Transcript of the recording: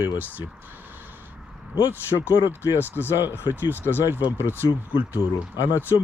От що коротко я хотів сказати вам про цю культуру. А на цьому